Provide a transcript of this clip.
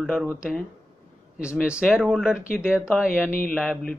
होते हैं। इसमें शेयर होल्डर की देयता यानी लायबिलिटी।